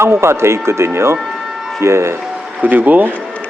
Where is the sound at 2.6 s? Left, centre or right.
Right.